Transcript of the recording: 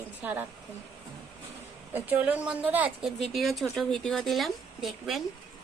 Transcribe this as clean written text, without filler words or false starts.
সারাক্ষণ। তো চলুন বন্ধুরা, আজকের ভিডিও ছোট ভিডিও দিলাম, দেখবেন।